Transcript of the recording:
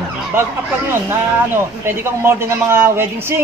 Bagong app lang yun na ano, pwede kang umorder ng mga wedding singer.